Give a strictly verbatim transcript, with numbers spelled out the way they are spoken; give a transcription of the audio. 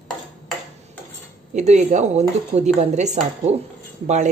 ಇದು ಈಗ ಒಂದು ಕುದಿ ಬಂದರೆ ಸಾಕು. ಬಾಳೆ.